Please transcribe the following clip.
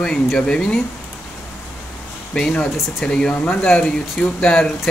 اینجا ببینید. به این آدرس تلگرام من در یوتیوب، در.